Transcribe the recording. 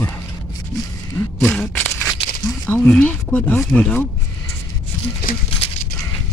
เอาแม่ กวดเอา กวดเอา กวด